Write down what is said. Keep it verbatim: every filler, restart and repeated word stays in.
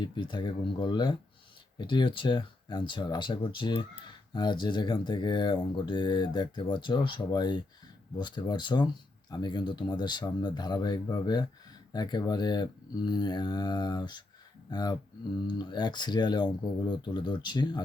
P থাকে গুণ করলে এটি হচ্ছে অ্যান্সার। আশা করছি যে যেখান থেকে অঙ্কটি দেখতে পাচ্ছ সবাই বুঝতে পারছো। আমি কিন্তু তোমাদের সামনে ধারাবাহিকভাবে একেবারে এক সিরিয়ালে অঙ্কগুলো তুলে ধরছি।